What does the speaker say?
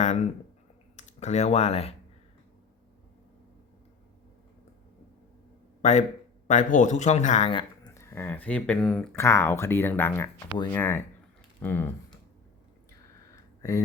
าร เขาเรียกว่าอะไร ไปโผล่ทุกช่องทางอ่ะ ที่เป็นข่าวคดีดังๆอ่ะพูดง่ายๆ